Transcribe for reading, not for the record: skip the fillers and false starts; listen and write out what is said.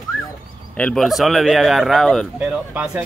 El bolsón le había agarrado. Pero pase.